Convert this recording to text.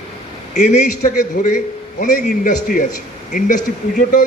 এনএইচটাকে ধরে অনেক ইন্ডাস্ট্রি আছে, ইন্ডাস্ট্রি পুজোটাও।